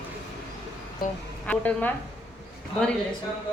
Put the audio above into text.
તો આ બોટલમાં ભરી લેશું.